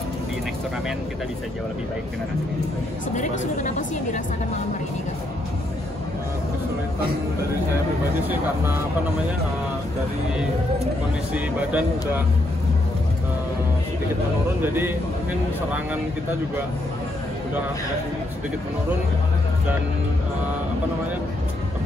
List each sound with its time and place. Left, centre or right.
3.2 s speech: left
11.3 s speech: centre
14.6 s speech: centre